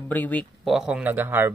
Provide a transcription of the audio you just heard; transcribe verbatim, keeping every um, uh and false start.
Every week po akong nag-harvest.